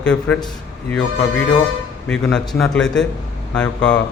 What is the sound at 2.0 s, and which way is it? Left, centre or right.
A man's voice, centre.